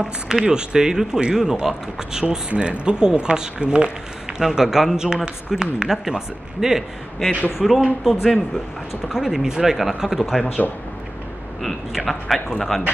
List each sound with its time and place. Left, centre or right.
0.0 s speech: centre
11.6 s speech: centre